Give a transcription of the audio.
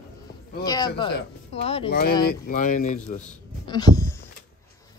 Yeah, Look, check this but out. What is that? Lion needs this.